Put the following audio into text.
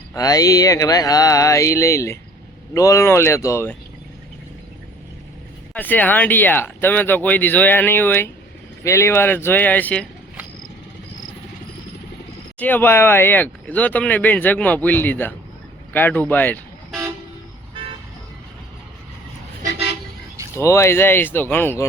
હા, ઈ એક, હા, ઈ લઈ લે, ડોલ નો લેતો હવે. આ છે હાંડિયા, તમે તો કોઈ દી જોયા નહીં હોય, પહેલી વાર જ જોયા હશે. છે ભાઈ એક, જો તમને બેન જગમાં પૂરી લીધા, કાઢું બહાર ધોવાઈ જાય તો ઘણું ઘણું.